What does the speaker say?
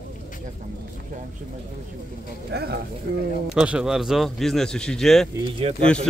Ja tam słyszałem, Szymek wrócił, kurwa. Proszę bardzo, biznes już idzie. Idzie. Już.